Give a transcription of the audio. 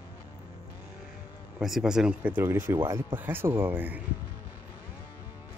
Así para hacer un petroglifo igual es pajazo, weón.